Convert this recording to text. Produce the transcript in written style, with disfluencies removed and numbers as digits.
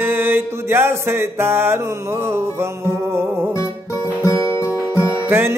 Jeito de aceitar um novo amor. Tenho.